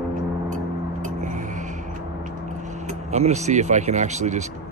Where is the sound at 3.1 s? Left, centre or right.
Centre.